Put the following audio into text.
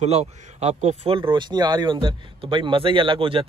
खुला हो, आपको फुल रोशनी आ रही हो अंदर, तो भाई मज़ा ही अलग हो जाता।